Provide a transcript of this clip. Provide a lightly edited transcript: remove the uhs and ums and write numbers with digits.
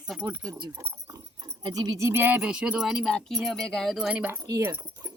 Support કરજો. હજી બીજી બે ભેંસો દોવાની બાકી છે, બે ગાયો દોવાની બાકી છે.